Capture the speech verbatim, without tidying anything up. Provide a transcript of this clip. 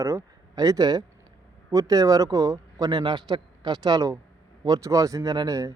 అయితే పూర్తయ్యే వరకు కొన్ని నష్ట కష్టాలు ఓర్చుకోవాల్సిందేనని.